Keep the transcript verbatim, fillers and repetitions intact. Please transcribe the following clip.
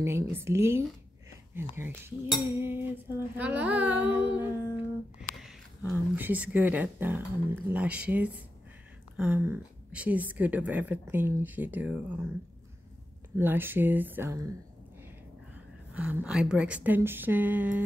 Name is Lily, and here she is. Hello, hello, hello. Hello. Um, she's good at the um, lashes. Um, she's good of everything she do. Um, lashes, um, um, eyebrow extension.